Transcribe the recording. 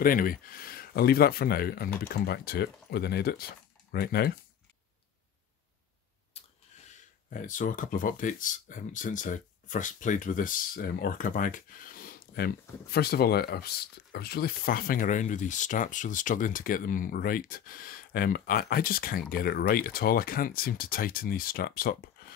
But anyway, I'll leave that for now and maybe come back to it with an edit right now. So a couple of updates since I first played with this Orqa bag. First of all, I was really faffing around with these straps, really struggling to get them right. I just can't get it right at all. I can't seem to tighten these straps up.